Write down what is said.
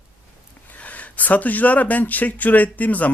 Satıcılara ben çek ciro ettiğim zaman